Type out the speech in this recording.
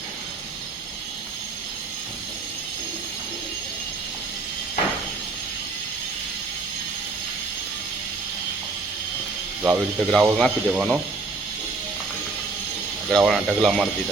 તો આવી રીતે ગ્રાવલ નાખી દેવાનો. ગ્રાવલના ઢગલા મારી દીધા.